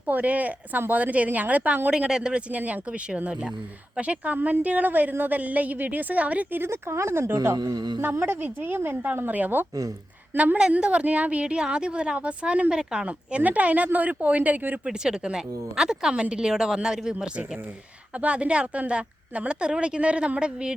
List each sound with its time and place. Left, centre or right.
0.1 s a woman's voice: right
1.9 s speech: centre
2.5 s a woman's voice: right
3.9 s a woman's voice: right
4.4 s a woman's voice: right
6.6 s a woman's voice: right
10.3 s a woman's voice: right
13.1 s a woman's voice: right
14.8 s speech: centre
18.2 s a woman's voice: right